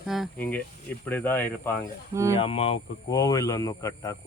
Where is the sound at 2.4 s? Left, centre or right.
Centre.